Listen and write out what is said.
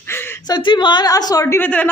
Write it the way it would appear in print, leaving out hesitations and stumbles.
सच्ची मान, आज सोडी में तेरे।